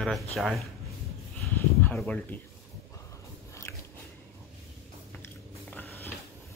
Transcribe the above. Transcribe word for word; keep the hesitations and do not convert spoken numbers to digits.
मेरा चाय, herbal tea.